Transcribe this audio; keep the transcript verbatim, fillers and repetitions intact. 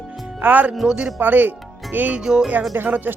আর নদীর পাড়ে এই যে দেখানোর চেষ্টা।